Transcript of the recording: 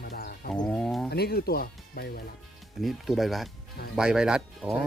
รมดาครับ อ๋อ ผมอันนี้คือตัวใบไวรัส อันนี้ตัวใบไวรัส ใช่ ใบไวรัสอ๋อ